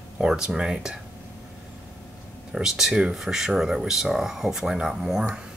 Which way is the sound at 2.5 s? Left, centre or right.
Centre.